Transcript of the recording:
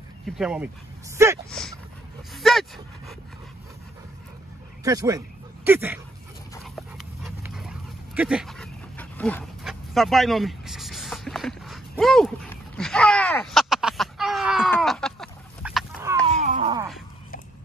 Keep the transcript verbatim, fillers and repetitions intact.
Keep camera on me. Sit! Sit! Catch wind. Get that. Get that. Ooh. Stop biting on me. Woo! Ah! Ah! Ah!